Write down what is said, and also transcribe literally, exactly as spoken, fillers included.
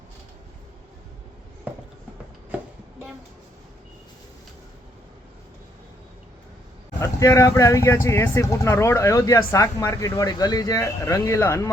અત્યારે આપણે આવી ગયા છીએ એસી ફૂટના રોડ, અયોધ્યા શાક માર્કેટ વાળી ગલી છે, રંગીલા હનુમાન.